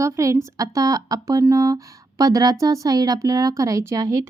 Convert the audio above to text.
Friends, आता आपण पदराचा side आपल्याला करायची आहे.